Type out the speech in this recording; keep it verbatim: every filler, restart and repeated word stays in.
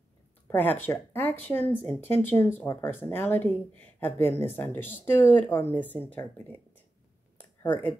Perhaps your actions, intentions, or personality have been misunderstood or misinterpreted. Hurt